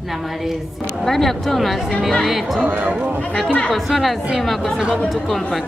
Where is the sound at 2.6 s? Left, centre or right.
Right.